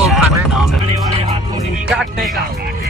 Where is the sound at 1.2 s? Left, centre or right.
Centre.